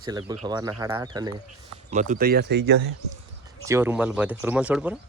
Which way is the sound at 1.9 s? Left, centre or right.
Right.